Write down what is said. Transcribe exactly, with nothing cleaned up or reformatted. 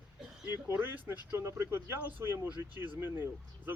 І корисне, що, наприклад, я у своєму житті змінив.